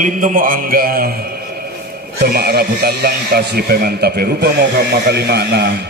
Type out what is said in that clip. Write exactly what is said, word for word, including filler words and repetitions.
Lindomo angga Tomak rapu talang tasi pemanta perupa mau kama kalimana.